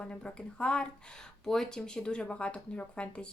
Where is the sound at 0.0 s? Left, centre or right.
Centre.